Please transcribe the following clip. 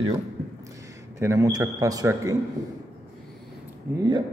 Tiene mucho espacio aquí. Y ya.